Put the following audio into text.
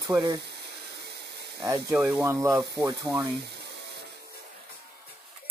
Twitter at Joey1Love420.